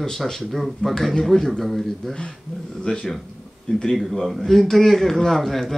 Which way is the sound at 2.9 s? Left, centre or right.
Left.